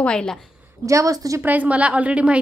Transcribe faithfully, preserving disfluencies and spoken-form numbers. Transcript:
व्हायला. ज्या वस्तूची प्राईस मला ऑलरेडी माहिती.